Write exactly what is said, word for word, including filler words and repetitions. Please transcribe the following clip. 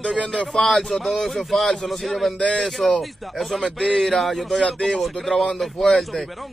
Estoy viendo es falso, todo eso es falso, no se lleven de eso, eso es mentira, yo estoy activo, estoy trabajando fuerte.